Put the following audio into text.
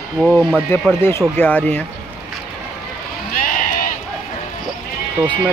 वो मध्य प्रदेश होके आ रही हैं, तो उसमें।